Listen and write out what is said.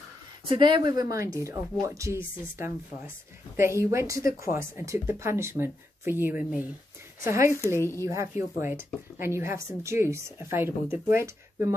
So there we're reminded of what Jesus has done for us, that he went to the cross and took the punishment for you and me. So hopefully you have your bread and you have some juice available. The bread reminds